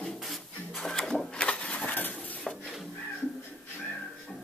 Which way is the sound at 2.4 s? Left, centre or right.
Centre.